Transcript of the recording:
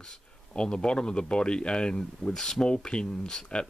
On the bottom of the body and with small pins at